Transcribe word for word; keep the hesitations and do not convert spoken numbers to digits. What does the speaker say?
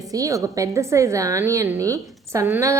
ఒక పెద్ద సైజు ఆనియన్ని సన్నగా.